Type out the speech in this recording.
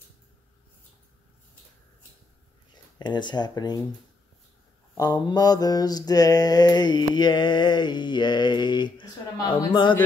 And it's happening on Mother's Day. Yay, yay. That's what a mom wants to do.